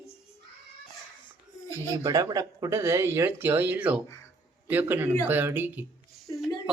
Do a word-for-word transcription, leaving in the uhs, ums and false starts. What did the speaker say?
ನೀ ಬಡ ಬಡ ಕುಡದ ಹೇಳ್ತೀಯೋ ಇಲ್ಲೋ? ಬೇಕು ನನಗೆ ಅಡಿಗೆ.